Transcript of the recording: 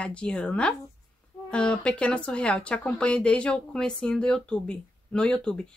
A Diana. Pequena Surreal, te acompanho desde o comecinho do YouTube, no YouTube.